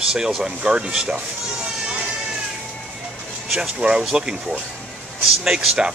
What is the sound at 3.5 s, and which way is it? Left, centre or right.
Speech, centre.